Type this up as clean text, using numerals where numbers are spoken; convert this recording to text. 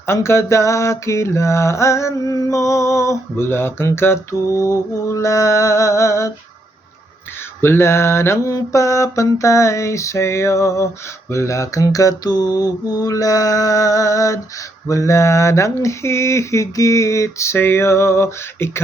Ang kadakilaan mo, wala kang katulad. Wala nang papantay sa'yo, wala kang katulad. Wala nang hihigit sa'yo. Ikaw.